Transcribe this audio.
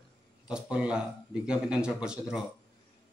ଦଶପଲ୍ଲା ବିଜ୍ଞାପିତ ଅଞ୍ଚଳ ପରିଷଦର।